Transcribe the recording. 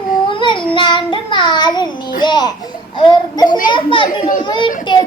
3 2 4 എണ്ണില്ലേ? വെറുതെ 11 കിട്ടിയത്.